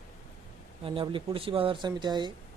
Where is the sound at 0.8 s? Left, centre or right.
Right.